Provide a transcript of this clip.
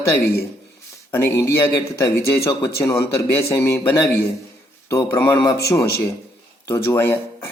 બતાવીએ અને India gate તથા વિજય ચોક વચ્ચેનું અંતર 2 સેમી બનાવીએ તો પ્રમાણ માપ શું હશે? તો જો અહીંયા.